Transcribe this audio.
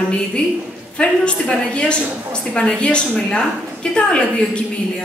Ιωαννίδη, φέρνουν στην Παναγία Σουμελά και τα άλλα δύο κοιμήλια.